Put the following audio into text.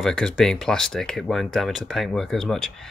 Because being plastic, it won't damage the paintwork as much.